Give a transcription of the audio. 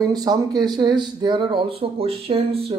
In some cases, there are also questions